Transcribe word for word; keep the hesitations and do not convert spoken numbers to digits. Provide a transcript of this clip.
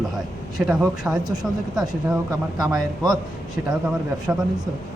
হয়। সেটা হোক সাহায্য সহযোগিতা, সেটা হোক আমার কামাইয়ের পথ, সেটা হোক আমার ব্যবসা বাণিজ্য।